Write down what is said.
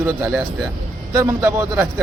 विरोध झाल्या असत्या तर मग दबावाचं राजकारण.